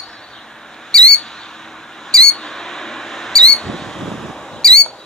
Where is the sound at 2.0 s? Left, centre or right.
Centre.